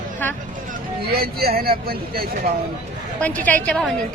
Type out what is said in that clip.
हा. यांची आहे ना 45 भावाने. 45च्या भावाने.